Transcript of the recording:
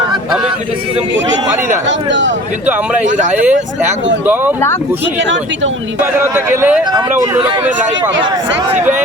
আমি ক্রিটিসিজম করতে পারি না, কিন্তু আমরা এই রায়ে একদম খুশি নই। আদালতে গেলে আমরা অন্য রকমের রায় পাবো। সিবিআই।